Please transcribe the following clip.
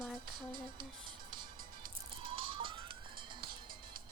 Arkadaşlar.